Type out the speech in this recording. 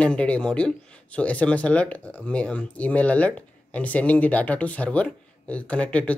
900A module. So SMS alert, email alert, and sending the data to server connected to.